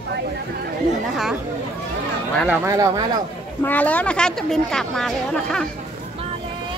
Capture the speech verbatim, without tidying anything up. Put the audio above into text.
นี่นะคะ มาแล้วมาแล้วมาแล้ว มาแล้วนะคะ จะบินกลับมาแล้วนะคะ